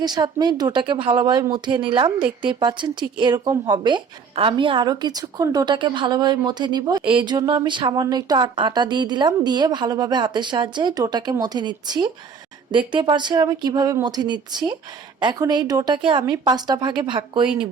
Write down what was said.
7 minute ডোটাকে ভালোভাবে মুথে নিলাম। দেখতেই পাচ্ছেন ঠিক এরকম হবে। আমি আরো কিছুক্ষণ ডোটাকে ভালোভাবে মথে নিব। এই জন্য আমি সামান্য একটু আটা দিয়ে দিলাম, দিয়ে ভালোভাবে হাতের সাহায্যে ডোটাকে মথে নিচ্ছি। দেখতে পাচ্ছেন আমি কিভাবে মথে নিচ্ছি। এখন এই ডোটাকে আমি 5টা ভাগে ভাগ করে নিব।